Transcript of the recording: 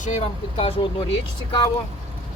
Ще я вам підкажу одну річ цікаву.